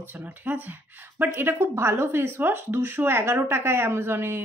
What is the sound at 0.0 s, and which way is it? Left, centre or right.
Speech, right.